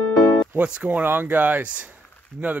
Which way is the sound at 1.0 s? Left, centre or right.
Right.